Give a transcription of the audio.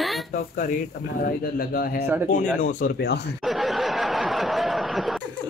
Laptop का rate हमारा इधर लगा है 875 रुपया।